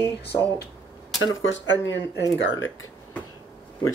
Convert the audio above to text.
Salt, and of course onion and garlic, which